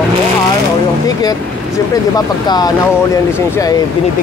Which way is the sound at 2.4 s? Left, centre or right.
Centre.